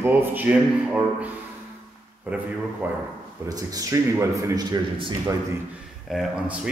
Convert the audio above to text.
Above gym or whatever you require. But it's extremely well finished here, as you can see by the ensuite.